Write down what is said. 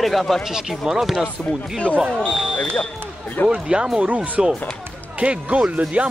Che faccio schifo, ma no fino a questo punto, chi lo fa? Gol di Amoruso. Che gol di Amoruso.